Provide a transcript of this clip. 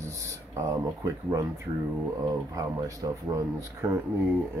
A quick run through of how my stuff runs currently.